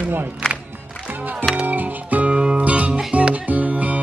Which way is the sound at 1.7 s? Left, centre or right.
Right.